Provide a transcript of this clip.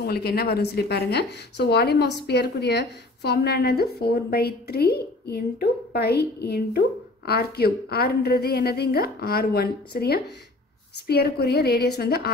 உங்களுக்கு என்ன வரும்னு சொல்லி பாருங்க. So volume of ஸ்பியருக்குரிய formula என்னது? 4/3 into pi into r cube. ஆர்ன்றது என்னது இங்கே? R1, சரியா? ஸ்பியருக்குரிய ரேடியஸ் வந்து.